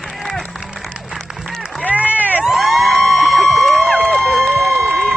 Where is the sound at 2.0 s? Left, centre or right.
Left.